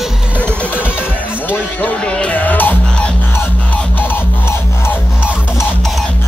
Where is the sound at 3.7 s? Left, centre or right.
Left.